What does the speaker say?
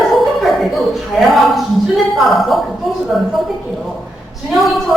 선택할 때도 다양한 기준에 따라서 교통수단을 선택해요. 준영이처럼.